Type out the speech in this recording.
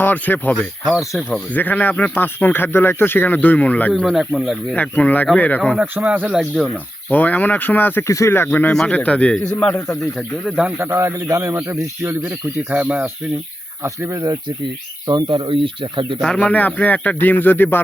খাওয়ার সেফ হবে। খাওয়ার সেফ হবে। যেখানে আপনার 5 মণ খাদ্য লাগতো সেখানে 2 মণ লাগবে। 2 মণ 1 মণ লাগবে। 1 মণ লাগবে এরকম। এমন এক সময় আছে লাগবেও না। ও, এমন এক সময় আছে কিছুই লাগবে না, ওই মাঠেরটা দিয়ে। কিছু মাঠেরটা দিয়ে খাদ্য। ওই ধান কাটা হয়ে গেলে ধানের মাঠে বৃষ্টি হলে ফেরে খুঁটি খায় মা আসবেনি, আসলে পরে যাচ্ছে কি তখন তার ওই খাদ্যটা। তার মানে আপনি একটা ডিম যদি